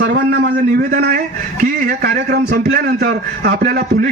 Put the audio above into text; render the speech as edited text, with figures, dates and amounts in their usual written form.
सर्वांना माझं निवेदन आहे की हे कार्यक्रम संपल्यानंतर आपल्याला पोलीस.